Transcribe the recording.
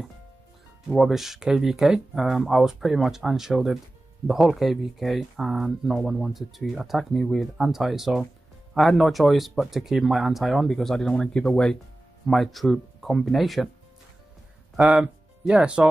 Rubbish KVK. I was pretty much unshielded the whole KVK and no one wanted to attack me with anti, so I had no choice but to keep my anti on because I didn't want to give away my troop combination. Yeah, so